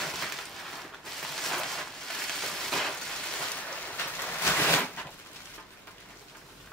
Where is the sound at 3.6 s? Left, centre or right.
Left.